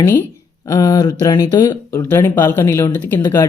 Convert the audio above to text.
రుద్రాణితో, రుద్రాణి బాల్కనీలో ఉంటుంది, కింద.